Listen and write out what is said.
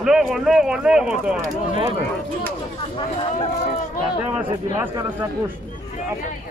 Λόγο, λόγο, λόγο τώρα. Κατέβασε τη μάσκα να σε ακούσουν.